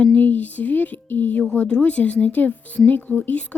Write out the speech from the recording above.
Звір і його друзі знайти зниклу іскорку.